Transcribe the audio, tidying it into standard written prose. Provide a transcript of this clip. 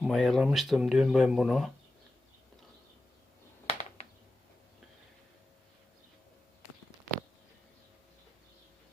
Mayalamıştım dün ben bunu.